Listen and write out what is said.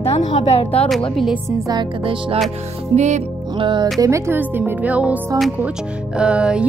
Haberdar olabilirsiniz arkadaşlar. Ve Demet Özdemir ve Oğuzhan Koç.